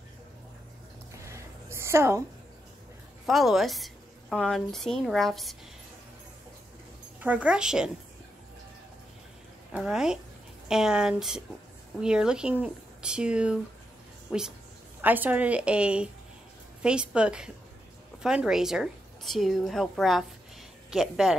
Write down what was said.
So, follow us on seeing Raph's progression. All right, and we are looking to, I started a Facebook fundraiser to help Raph get better.